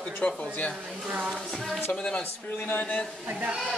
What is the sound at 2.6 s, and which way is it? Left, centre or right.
Speech, left.